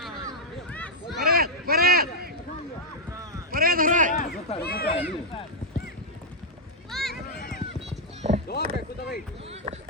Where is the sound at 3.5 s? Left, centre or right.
Right.